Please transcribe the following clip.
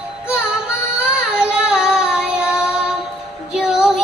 कमाल आया। जो।